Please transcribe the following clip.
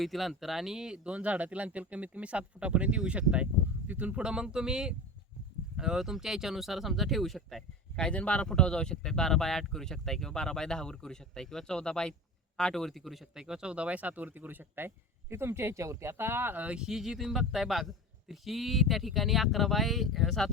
ओळीतील अंतर आणि दोन झाडातील अंतर कमीत कमी 7 फुटापर्यंत येऊ शकताय. तिथून पुढं मग तुम्ही तुमच्या याच्यानुसार समजा ठेवू शकताय. काही जण 12 फुटावर जाऊ शकताय, 12 बाय 8 करू शकताय किंवा 12 बाय 10वर करू शकताय किंवा 14 बाय 8वरती करू शकताय किंवा 14 बाय 7वरती करू शकताय, ते तुमच्या ह्याच्यावरती. आता ही जी तुम्ही बघताय बाग, तर ही त्या ठिकाणी 11 बाय 7.